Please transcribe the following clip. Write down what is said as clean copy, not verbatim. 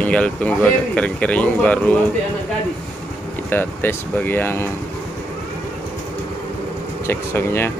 Tinggal tunggu agak kering-kering baru kita tes bagian cek soundnya.